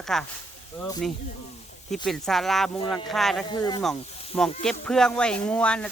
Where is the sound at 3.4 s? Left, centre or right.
Centre.